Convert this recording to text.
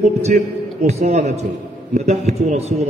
خبت مصانة. مدحت رسول.